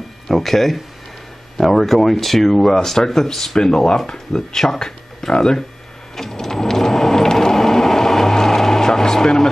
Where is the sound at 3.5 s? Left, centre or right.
Left.